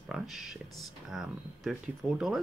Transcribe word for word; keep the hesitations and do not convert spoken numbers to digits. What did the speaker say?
Brush. It's um, thirty-four dollars.